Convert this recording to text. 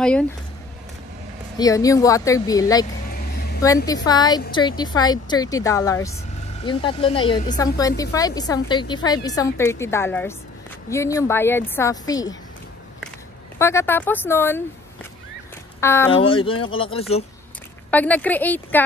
Ngayon, yun, yung water bill, like 25, 35, $30. Yung tatlo na yun, isang 25, isang 35, isang $30. Yun yung bayad sa fee. Pagkatapos nun, Ito yung kalakris, oh. Pag nag-create ka